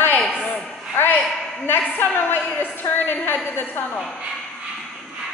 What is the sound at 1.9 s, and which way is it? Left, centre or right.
A woman's voice, left.